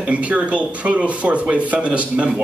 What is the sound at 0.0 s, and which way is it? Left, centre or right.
A man's voice, right.